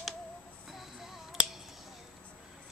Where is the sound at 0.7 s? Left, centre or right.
Centre.